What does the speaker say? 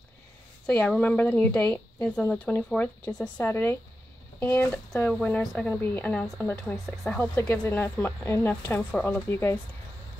So yeah, remember the new date is on the 24th, which is a Saturday, and the winners are going to be announced on the 26th. I hope that gives enough time for all of you guys.